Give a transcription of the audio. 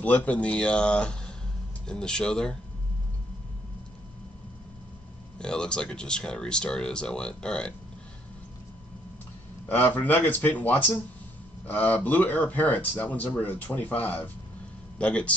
Blip in the show there? Yeah, it looks like it just kind of restarted as I went. All right. For the Nuggets, Peyton Watson. Blue Heir Apparent. That one's number 25. Nuggets.